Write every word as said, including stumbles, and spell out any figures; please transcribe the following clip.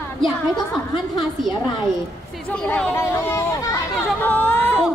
อยากให้ทั้งสองท่านทาสีอะไร สีชมพู สีชมพู